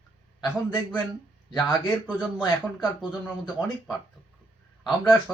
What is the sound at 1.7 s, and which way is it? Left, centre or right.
Speech, centre.